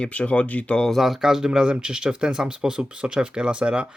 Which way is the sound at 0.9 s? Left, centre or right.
Centre.